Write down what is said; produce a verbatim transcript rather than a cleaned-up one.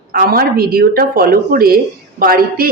আমার ভিডিওটা ফলো করে বাড়িতে।